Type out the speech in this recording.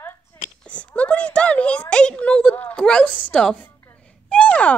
Look what he's done. He's eaten all the gross stuff. Yeah.